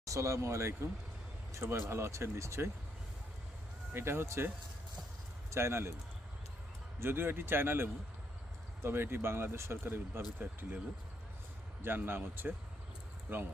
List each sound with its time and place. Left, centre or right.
0.0 s speech: right
3.9 s speech: right
7.0 s speech: right
11.8 s speech: right